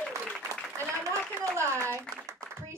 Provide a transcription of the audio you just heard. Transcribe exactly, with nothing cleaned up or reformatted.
And I'm not gonna lie,